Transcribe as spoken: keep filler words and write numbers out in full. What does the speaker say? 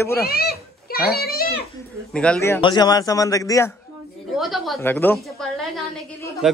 पूरा है? निकाल दिया। मौसी हमारा सामान रख दिया, वो तो बहुत रख दो। पीछे पड़ रहा है जाने के लिए।